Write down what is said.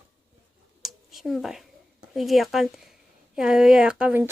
신발. 이게 약간, 야, 여기 약간.